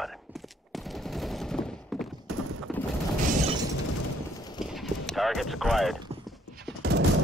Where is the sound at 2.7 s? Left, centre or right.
Centre.